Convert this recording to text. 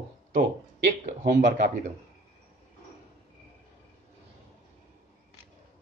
તો એક હોમવર્ક આપી દઉં.